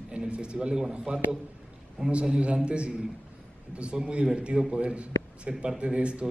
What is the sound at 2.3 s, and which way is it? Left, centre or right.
A man's voice, right.